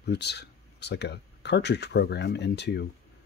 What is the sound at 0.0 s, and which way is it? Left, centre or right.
Speech, left.